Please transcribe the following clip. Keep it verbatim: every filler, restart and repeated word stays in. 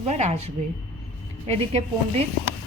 আসবে। এদিকে পণ্ডিত।